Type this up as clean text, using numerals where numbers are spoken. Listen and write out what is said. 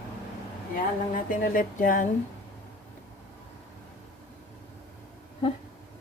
Hayaan lang natin ulit dyan. Huh?